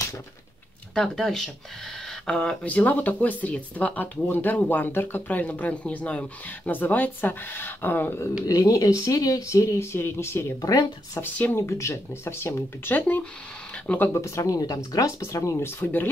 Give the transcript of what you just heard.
Так, дальше. Взяла вот такое средство от Wonder, как правильно бренд, не знаю, называется. Серия, не серия. Бренд совсем не бюджетный, совсем не бюджетный. Ну, как бы по сравнению там с Grass, по сравнению с Faberlic.